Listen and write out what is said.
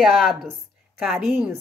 Carinhos.